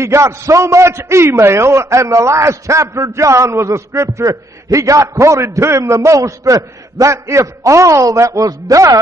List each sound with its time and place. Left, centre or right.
0.0 s a man's voice: right